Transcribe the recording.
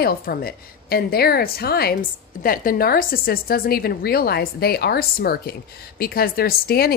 from it. And there are times that the narcissist doesn't even realize they are smirking because they're standing.